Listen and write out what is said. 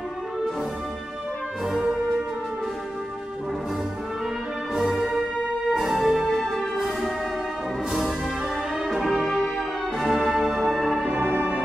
(no speech)